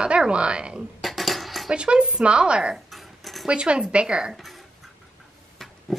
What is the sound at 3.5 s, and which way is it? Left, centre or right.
Speech, right.